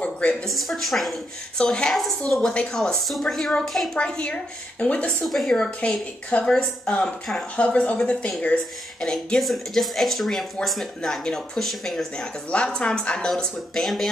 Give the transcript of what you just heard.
Grip. This is for training. So it has this little, what they call a superhero cape right here. And with the superhero cape, it covers, kind of hovers over the fingers, and it gives them just extra reinforcement, not, you know, push your fingers down. Because a lot of times I notice with Bam.